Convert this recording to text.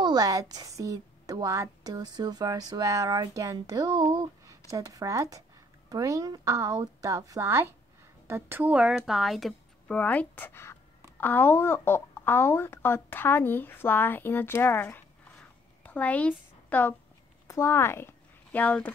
Let's see what the super sweater can do, said Fred. Bring out the fly. The tour guide brought out a tiny fly in a jar. Place the fly, yelled.